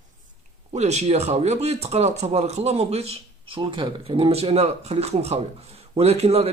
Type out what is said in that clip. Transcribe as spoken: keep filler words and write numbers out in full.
والعشيه خاوية. بغيت تقرا تبارك الله، ما بغيتش شغلك هذاك، يعني ماشي أنا خليتكم خاوية، ولكن.